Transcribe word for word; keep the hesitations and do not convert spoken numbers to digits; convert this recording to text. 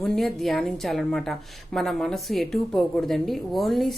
శివుణ్ణే ధ్యానించాలన్నమాట. మన మనసు ఎటు పోకూడదండి. ఓన్లీ.